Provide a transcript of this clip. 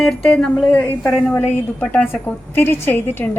നേരത്തെ നമ്മൾ ഈ പറയുന്ന പോലെ ഈ ദുപ്പട്ടാസൊക്കെ ഒത്തിരി ചെയ്തിട്ടുണ്ട്.